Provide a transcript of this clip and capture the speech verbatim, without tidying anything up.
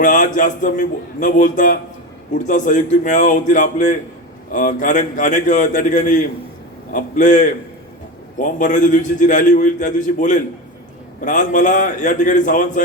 आज जास्त मी बो- न बोलता पुढचा संयुक्त मेळावा होतील आपले, अ, कारण अनेक अ, त्या ठिकाणी आपले फॉर्म भरण्याच्या दिवशीची रॅली होईल, त्या दिवशी बोलेल. पण आज मला या ठिकाणी सावंत साहेब.